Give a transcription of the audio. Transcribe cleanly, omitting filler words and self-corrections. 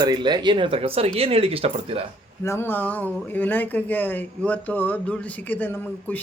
Sir, ಇಲ್ಲೇ ಏನು ಹೇಳ್ತಾರೆ ಸರ್, ಏನು ಹೇಳಿಕ್ಕೆ ಇಷ್ಟಪಡ್ತೀರಾ? ನಮ್ಮ ವಿನಾಯಕಗೆ ಇವತ್ತು ದುಡ್ಡು ಸಿಕ್ಕಿದೆ, ನಮಗೆ ಖುಷಿ.